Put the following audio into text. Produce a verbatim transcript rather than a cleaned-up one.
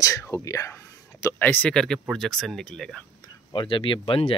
हो गया। तो ऐसे करके प्रोजेक्शन निकलेगा। और जब ये बन जाए।